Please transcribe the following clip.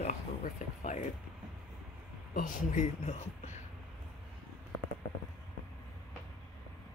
A horrific fight. Oh wait, no.